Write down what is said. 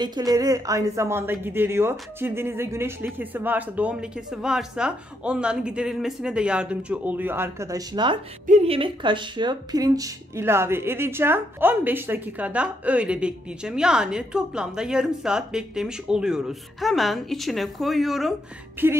Lekeleri aynı zamanda gideriyor. Cildinizde güneş lekesi varsa, doğum lekesi varsa onların giderilmesine de yardımcı oluyor arkadaşlar. Bir yemek kaşığı pirinç ilave edeceğim. 15 dakikada öyle bekleyeceğim. Yani toplamda yarım saat beklemiş oluyoruz. Hemen içine koyuyorum.